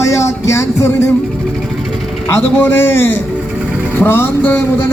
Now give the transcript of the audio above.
ക്യാൻസറിനും അതുപോലെ ഭ്രാന്ത് മുതൽ.